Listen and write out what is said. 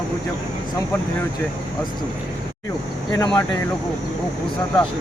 મુજબ સંપન્ન થયો છે. અસ્તુ. એના માટે એ લોકો બહુ ખુશ હતા.